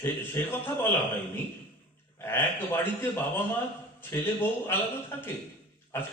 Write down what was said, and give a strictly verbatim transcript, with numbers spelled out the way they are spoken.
সে কথা বলা হয়নি। এক বাড়িতে বাবা মা ছেলে বউ আলাদা থাকে।